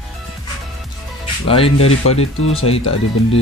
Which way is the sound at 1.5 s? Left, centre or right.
Centre.